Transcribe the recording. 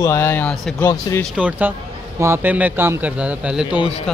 आया यहाँ से ग्रोसरी स्टोर था, वहाँ पे मैं काम करता था पहले, तो उसका।